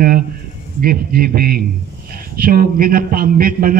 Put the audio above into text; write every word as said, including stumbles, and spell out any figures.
Gift giving. So, ginapaambit man.